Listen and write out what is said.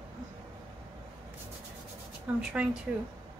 I'm trying to.